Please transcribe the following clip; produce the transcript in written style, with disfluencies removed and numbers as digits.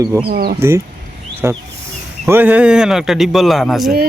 দি হই হই, একটা ডিব্বল লাহান আছে।